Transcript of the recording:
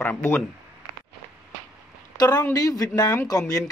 9។ ត្រង់នេះវៀតណាមក៏មាន